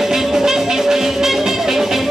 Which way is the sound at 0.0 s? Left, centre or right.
Centre.